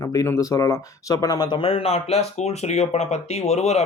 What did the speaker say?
அப்படின்னு வந்து சொல்லலாம். ஸோ இப்போ நம்ம தமிழ்நாட்டில் ஸ்கூல்ஸ் ரீஓப்பனை பற்றி ஒரு ஒரு